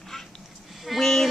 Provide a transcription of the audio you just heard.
We